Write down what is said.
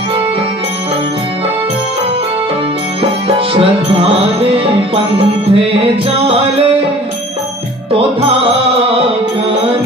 શ્રદ્ધાને પંથે ચાલે તો થાક.